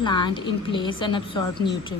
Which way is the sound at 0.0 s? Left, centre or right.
Centre.